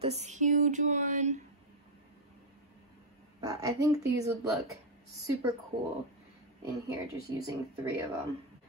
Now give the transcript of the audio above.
This huge one. But I think these would look super cool in here, just using three of them.